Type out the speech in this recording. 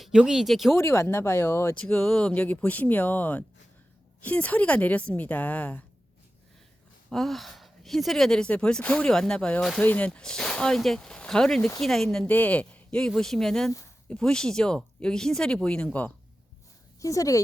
여기 이제 겨울이 왔나 봐요. 지금 여기 보시면 흰 서리가 내렸습니다. 아, 흰 서리가 내렸어요. 벌써 겨울이 왔나 봐요. 저희는 이제 가을을 느끼나 했는데 여기 보시면은 보이시죠? 여기 흰 서리 보이는 거. 흰 서리가.